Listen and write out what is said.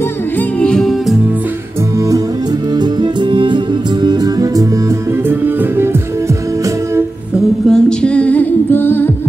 风光穿过。